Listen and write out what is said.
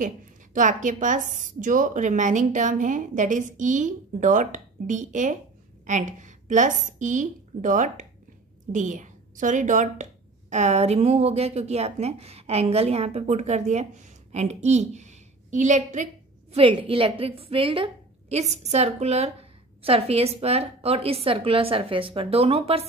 तो आपके पास जो रिमेनिंग टर्म है that is E dot dA and plus E dot dA, sorry dot remove हो गया क्योंकि आपने एंगल यहाँ पे पुट कर दिया। And E electric field, electric field इस सर्कुलर सरफेस पर और इस सर्कुलर सरफेस पर दोनों पर।